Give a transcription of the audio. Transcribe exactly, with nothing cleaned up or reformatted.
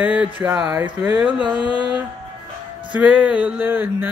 Try Thriller, Thriller.